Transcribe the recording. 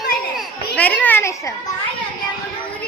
വരുന്നതാണ് ഇഷ്ടം.